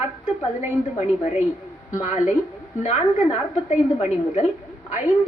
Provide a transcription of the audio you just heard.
10:15 மணி வரை. மாலை 4:45 மணி முதல் 5.